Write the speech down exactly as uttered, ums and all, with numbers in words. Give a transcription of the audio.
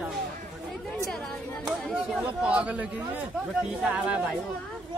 पागल लगी है। पीछे आ रहा है भाई वो।